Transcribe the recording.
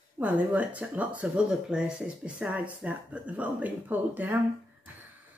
Well, he worked at lots of other places besides that, but they've all been pulled down.